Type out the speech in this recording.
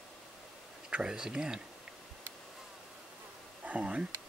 Let's try this again. On.